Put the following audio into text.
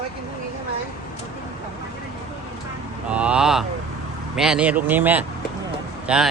ไว้กินพรุ่งนี้ใช่ไหม อ๋อ แม่นี่ลูกนี้แม่ ใช่